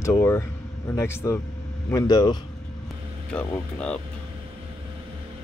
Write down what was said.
Door or next to the window. Got woken up.